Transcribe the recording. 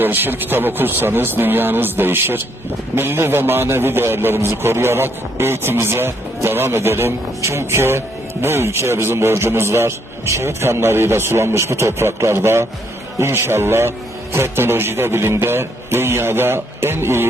Değişir, kitap okursanız dünyanız değişir. Milli ve manevi değerlerimizi koruyarak eğitimimize devam edelim. Çünkü bu ülkeye bizim borcumuz var. Şehit kanlarıyla sulanmış bu topraklarda inşallah teknolojide, bilimde dünyada en iyi.